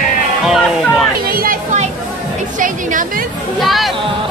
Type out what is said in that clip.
Oh my. Are you guys exchanging numbers? No.